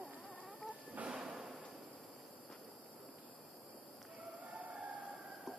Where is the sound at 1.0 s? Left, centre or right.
Centre.